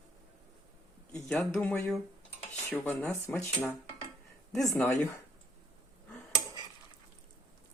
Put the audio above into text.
Я думаю, що вона смачна. Не знаю.